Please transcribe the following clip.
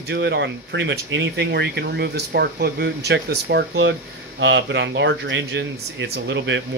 Do it on pretty much anything where you can remove the spark plug boot and check the spark plug, but on larger engines it's a little bit